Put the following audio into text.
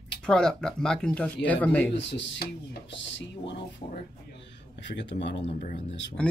product that McIntosh ever made. It's a C104. I forget the model number on this one. And